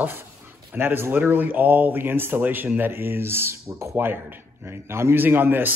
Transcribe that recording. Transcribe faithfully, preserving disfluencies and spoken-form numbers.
And that is literally all the installation that is required, right? Now I'm using on this